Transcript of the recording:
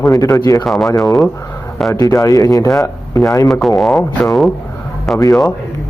ဖွင့်ပြီး TikTok ကြည့်တဲ့အခါမှာကျွန်တော်တို့data တွေအရင်ထက်အများကြီးမကုန်အောင်ကျွန်တော်တို့နောက်ပြီးတော့။